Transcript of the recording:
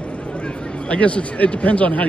I guess it depends on how